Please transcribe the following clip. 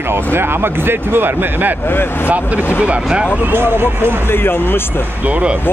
Aus, ne? Ama güzel tipi var Mert. Evet. Tatlı bir tipi var, ne? Abi bu araba komple yanmıştı. Doğru. Bu